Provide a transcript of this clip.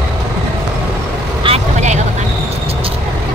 आज तो मजा आएगा भगवान।